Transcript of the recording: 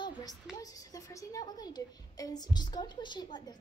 Rest of the Moses. So the first thing that we're going to do is just go into a shape like this.